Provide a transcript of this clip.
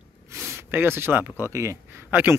Pega essa tilápia, coloca aqui. Aqui um.